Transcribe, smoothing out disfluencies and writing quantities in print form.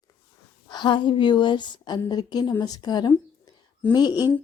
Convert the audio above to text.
Hi viewers, అందరికీ నమస్కారం. మీ.